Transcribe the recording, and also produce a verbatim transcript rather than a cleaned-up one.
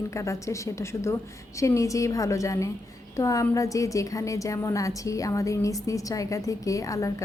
কাটাচ্ছে সেটা শুধু সে নিজেই ভালো জানে। তো আমরা যে যেখানে যেমন আছি, আমাদের নিজ নিজ জায়গা থেকে আল্লাহর।